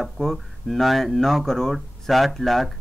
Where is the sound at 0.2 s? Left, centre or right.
Centre.